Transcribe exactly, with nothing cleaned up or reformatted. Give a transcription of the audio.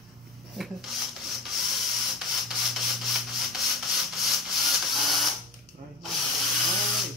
Ay, ay.